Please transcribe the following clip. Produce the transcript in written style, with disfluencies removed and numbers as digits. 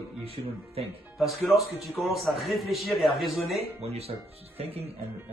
You shouldn't think. Parce que lorsque tu commences à réfléchir et à raisonner, When you start thinking and